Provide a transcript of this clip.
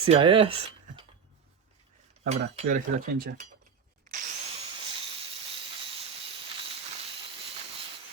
CIS. Dobra, biorę się za cięcie.